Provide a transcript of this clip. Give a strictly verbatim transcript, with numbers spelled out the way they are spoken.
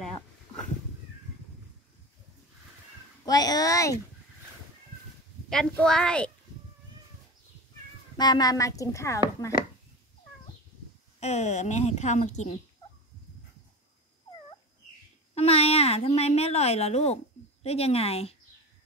แล้ว กล้วยเอ้ย กันกล้วย มามามากินข้าวลูกมา เออ แม่ให้ข้าวมากิน ทำไมอ่ะทำไมไม่อร่อยเหรอลูกหรือยังไง